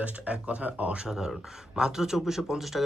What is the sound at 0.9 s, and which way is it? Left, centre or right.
Speech, centre.